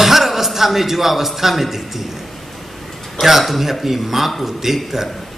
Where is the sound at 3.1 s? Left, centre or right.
Centre.